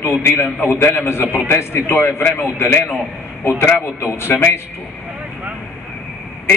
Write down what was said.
Отделяме за протести, то е време отделено от работа, от семейство.